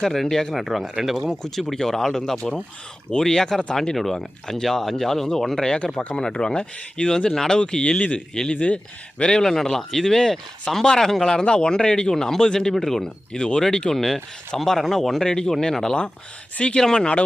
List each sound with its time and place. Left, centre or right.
0.0 s speech: centre
0.5 s speech: centre
1.4 s speech: centre
2.4 s speech: left
3.1 s speech: centre
5.6 s speech: left
7.3 s speech: centre
7.5 s speech: left
12.1 s speech: centre
15.2 s speech: centre